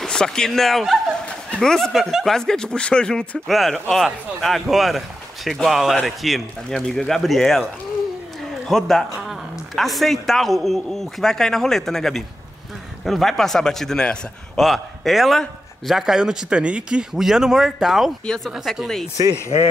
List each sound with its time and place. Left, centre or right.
0.0 s speech: centre
1.9 s speech: centre
3.4 s a man's voice: centre
8.6 s a man's voice: centre
14.6 s a man's voice: centre
18.2 s speech: centre